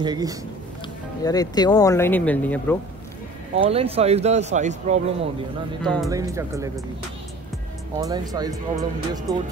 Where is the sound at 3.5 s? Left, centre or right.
Centre.